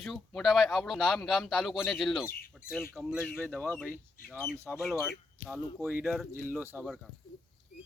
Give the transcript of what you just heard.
શું મોટાભાઈ, આપણું નામ, ગામ, તાલુકો અને જિલ્લો? પટેલ કમલેશભાઈ દવાભાઈ, ગામ સાબલવાડ, તાલુકો ઈડર, જિલ્લો સાબરકાંઠા.